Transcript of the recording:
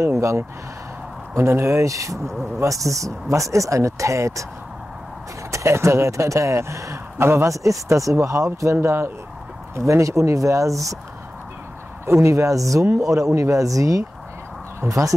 Wellengang. Und dann höre ich, was ist eine Tät? Tätere, Täte. Aber was ist das überhaupt, wenn ich Universum oder Universi und was